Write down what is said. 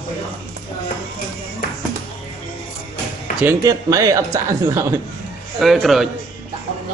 ជាងទៀតម៉េចអត់ចាក់អឺក្រូច។